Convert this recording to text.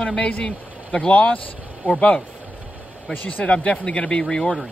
Amazing, the gloss, or both. But she said, I'm definitely going to be reordering.